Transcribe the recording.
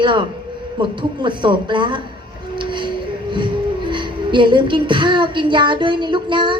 หรอก หมดทุกข์หมดโศกแล้ว อย่าลืมกินข้าวกินยาด้วยนะลูกนะ